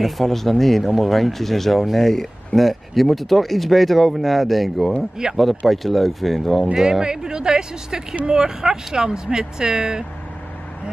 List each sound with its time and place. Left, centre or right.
0.0 s speech: centre
6.7 s speech: centre